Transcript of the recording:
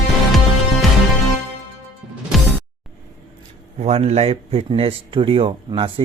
One life fitness studio, Nashik.